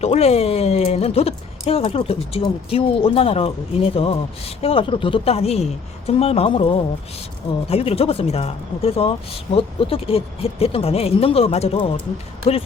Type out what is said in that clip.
또 올해는 해가 갈수록 지금 기후 온난화로 인해서 해가 갈수록 더 덥다 하니 정말 마음으로 다육이를 접었습니다. 그래서 뭐 어떻게 됐든 간에 있는 거마저도 버릴 수.